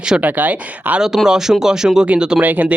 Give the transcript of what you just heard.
100 টাকায়। আরও তোমরা অসংখ্য অসংখ্য কিন্তু তোমরা এখান থেকে।